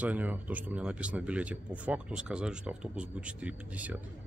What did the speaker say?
То, что у меня написано в билете, по факту сказали, что автобус будет 4:50.